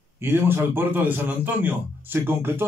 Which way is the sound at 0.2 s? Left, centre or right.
Right.